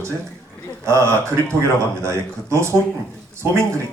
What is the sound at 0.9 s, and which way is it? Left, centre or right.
Speech, right.